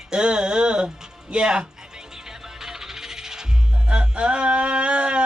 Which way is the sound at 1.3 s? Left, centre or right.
Right.